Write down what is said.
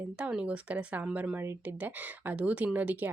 ಅಂತ ಅವನಿಗೋಸ್ಕರ ಸಾಂಬಾರು ಮಾಡಿಟ್ಟಿದ್ದೆ. ಅದು ತಿನ್ನೋದಕ್ಕೆ.